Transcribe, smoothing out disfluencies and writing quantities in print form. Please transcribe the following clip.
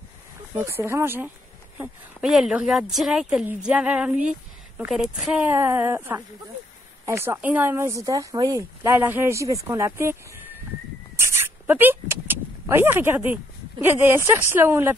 Donc c'est vraiment génial. Vous voyez, elle le regarde direct, elle vient vers lui. Donc elle est très... Enfin, elle sent énormément les odeurs. Vous voyez, là elle a réagi parce qu'on l'a appelée. Poppy! Vous voyez, regardez. Regardez, elle cherche là où on l'a.